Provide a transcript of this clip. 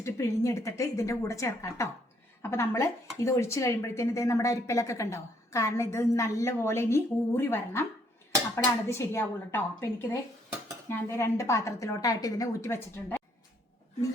പിഴിഞ്ഞെടുത്തിട്ട് ഇതിന്റെ കൂടെ ചേർക്കാം കേട്ടോ. അപ്പോൾ നമ്മൾ ഇത് ഒഴിച്ച് കഴിയുമ്പോഴത്തേന് ഇത് നമ്മുടെ അരിപ്പലൊക്കെ കണ്ടോ, കാരണം ഇത് നല്ലപോലെ ഇനി ഊറി വരണം, അപ്പോഴാണിത് ശരിയാവുള്ളൂ കേട്ടോ. അപ്പോൾ എനിക്കിത് ഞാൻ രണ്ട് പാത്രത്തിലോട്ടായിട്ട് ഇതിനെ ഊറ്റി വെച്ചിട്ടുണ്ട്.